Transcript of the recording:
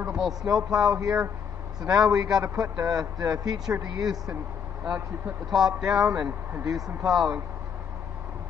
Portable snowplow here. So now we got to put the feature to use and actually put the top down and do some plowing.